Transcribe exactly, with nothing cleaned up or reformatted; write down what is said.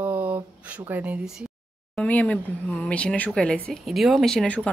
শুকাই নিয়ে দিছি আমি আমি মেশিনে শুকাই লাইছি, এদিও মেশিনে শুকানো।